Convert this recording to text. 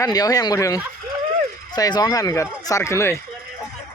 คันเดียวแฮงบ่ถึง ใส่สองคันก็ซัดขึ้นเลย